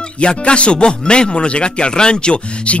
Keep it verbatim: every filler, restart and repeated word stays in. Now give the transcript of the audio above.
¿Y acaso vos mismo no llegaste al rancho sin